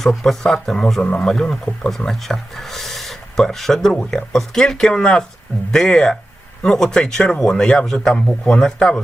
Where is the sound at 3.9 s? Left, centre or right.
Centre.